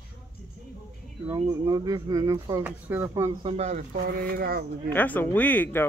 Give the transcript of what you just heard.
It don't look no different than them folks that sit up under somebody 48 hours to get it That's a done. wig, though.